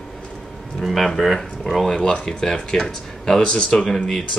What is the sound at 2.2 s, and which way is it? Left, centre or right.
Speech, centre.